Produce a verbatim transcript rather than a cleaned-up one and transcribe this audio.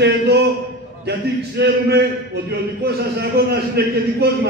Εδώ γιατί ξέρουμε ότι ο δικός σας αγώνας είναι και δικός μας.